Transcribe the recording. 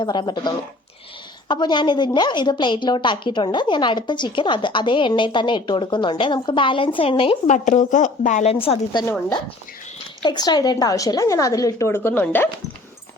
പറയാൻ പറ്റത്തുള്ളൂ. അപ്പോൾ ഞാനിതിന്റെ ഇത് പ്ലേറ്റിലോട്ടാക്കിയിട്ടുണ്ട്. ഞാൻ അടുത്ത ചിക്കൻ അതേ എണ്ണയിൽ തന്നെ ഇട്ട് കൊടുക്കുന്നുണ്ട്. നമുക്ക് ബാലൻസ് എണ്ണയും ബട്ടറും ഒക്കെ ബാലൻസ് അതിൽ തന്നെ ഉണ്ട്, എക്സ്ട്രാ ഇടേണ്ട ആവശ്യമില്ല. ഞാൻ അതിൽ ഇട്ട് കൊടുക്കുന്നുണ്ട്.